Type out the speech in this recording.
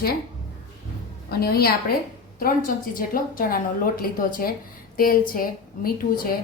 છે. અને અહીંયા આપણે 3 ચમચી જેટલો ચણાનો લોટ લીધો છે, તેલ છે, મીઠું છે.